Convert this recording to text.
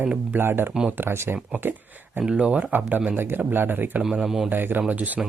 And bladder మూత్రాశయం. Okay, and lower abdomen దగ్గర bladder ఇక్కడ మనము డయాగ్రామ్లో చూస్తున్నాం.